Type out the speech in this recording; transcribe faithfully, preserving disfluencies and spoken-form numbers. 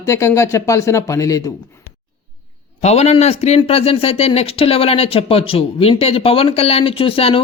ప్రత్యేకంగా చెప్పాల్సిన పని లేదు. పవన్ అన్న స్క్రీన్ ప్రజెన్స్ అయితే నెక్స్ట్ లెవెల్ అనే చెప్పొచ్చు. వింటేజ్ పవన్ కళ్యాణ్ ని చూశాను.